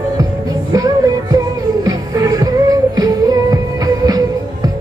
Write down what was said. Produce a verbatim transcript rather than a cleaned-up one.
네 몸에 배인 낯선 향기에.